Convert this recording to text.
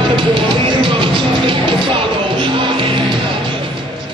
Born leader, I'm a tough act to follow. I am not.